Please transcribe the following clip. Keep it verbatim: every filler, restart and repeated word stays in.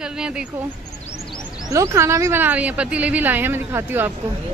कर रहे हैं, देखो लोग खाना भी बना रही हैं, पतीले भी लाए हैं, मैं दिखाती हूँ आपको।